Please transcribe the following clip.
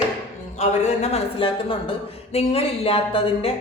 അവർ തന്നെ മനസ്സിലാക്കുന്നുണ്ട് നിങ്ങളില്ലാത്തതിന്റെ.